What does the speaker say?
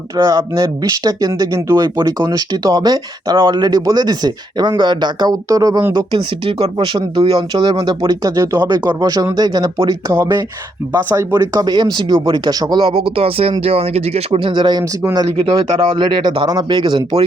আপনার 20টা কেন্দ্রে কিন্তু এই পরীক্ষা অনুষ্ঠিত হবে, তারা অলরেডি বলে দিছে। এবং ঢাকা উত্তর এবং দক্ষিণ সিটি কর্পোরেশন দুই অঞ্চলের মধ্যে পরীক্ষা যেহেতু হবে কর্পোরেশনের মধ্যে, এখানে পরীক্ষা হবে, বাছাই পরীক্ষা হবে, এমসিকিউ পরীক্ষা। সকলে অবগত আছেন যে অনেকে জিজ্ঞেস করছেন যারা এমসিকিউ না লিখিত হবে তারা অলরেডি একটা ধারণা পেয়ে গেছেন।